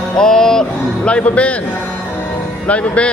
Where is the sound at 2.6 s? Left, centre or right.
Left.